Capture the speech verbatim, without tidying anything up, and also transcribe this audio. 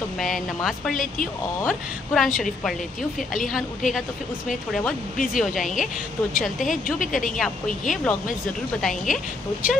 तो मैं नमाज़ पढ़ लेती हूँ और कुरान शरीफ पढ़ लेती हूँ। फिर अली खान उठेगा तो फिर उसमें थोड़ा बहुत बिजी हो जाएंगे। तो चलते हैं, जो भी करेंगे आपको ये व्लॉग में ज़रूर बताएंगे। तो चल।